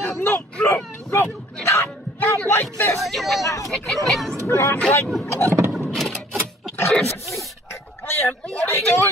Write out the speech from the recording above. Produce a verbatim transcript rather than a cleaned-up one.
No, no, no, not, not like this. Not like this. What are you doing?